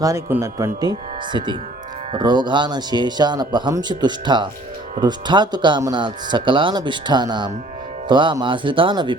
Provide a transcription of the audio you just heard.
లోకానికి ఉన్నటువంటి స్థితి. రోగాన శేషాన పహంసి తుష్ఠ రుష్ఠాతు కామనాత్ సకలాన బిష్ఠానాం త్వామాశ్రితాన.